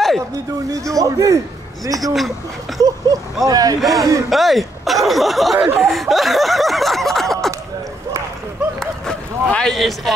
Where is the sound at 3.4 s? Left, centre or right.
Right.